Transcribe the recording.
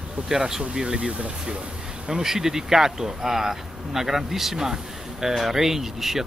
poter assorbire le vibrazioni. È uno sci dedicato a una grandissima range di sciatori.